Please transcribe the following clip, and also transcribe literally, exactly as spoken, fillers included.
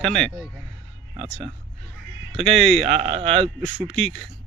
এখানে? আচ্ছা কাকা, এই আ- আ- শুটকি।